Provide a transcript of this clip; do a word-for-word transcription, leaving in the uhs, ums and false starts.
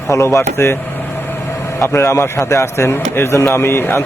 Follow বাড়ছে, আপনারা আমার সাথে আসছেন, এর জন্য আমি।